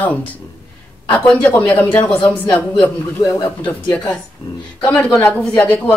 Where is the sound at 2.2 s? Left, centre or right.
Left.